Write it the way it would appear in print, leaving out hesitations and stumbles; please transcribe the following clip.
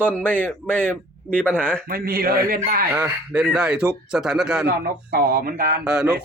ต้นไม่มีปัญหา ไม่มีเลยเล่นได้ อ่ะเล่นได้ทุกสถานการณ์ ก็นกต่อเหมือนกัน นก